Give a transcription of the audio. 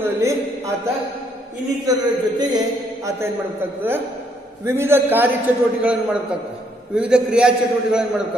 ಆತ ಇನ್ನಿತರರ ಜೊತೆಗೆ ಆತ ಏನು ಮಾಡಬೇಕಾಗ್ತದೆ? ವಿವಿಧ ಕಾರ್ಯಚಟುವಟಿಕೆಗಳನ್ನು ಮಾಡಬೇಕಾಗ್ತದೆ, ವಿವಿಧ ಕ್ರಿಯಾ ಚಟುವಟಿಕೆಗಳನ್ನು ಮಾಡಬೇಕಾಗ್ತದೆ.